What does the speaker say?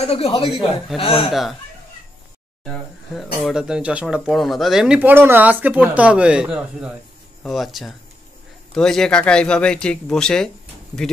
হেডফোনটা ওটা তুমি চশমাটা পরো না, তাহলে এমনি পরো না, আজকে পড়তে হবে। ও আচ্ছা, তো এই যে কাকা এইভাবেই ঠিক বসে ভিডিও।